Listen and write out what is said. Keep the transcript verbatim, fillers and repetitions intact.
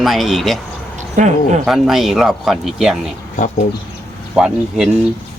ใหม่อีกเด้ ฝันใหม่อีกรอบก่อนที่แจ้งนี่ ครับผม ฝันเห็น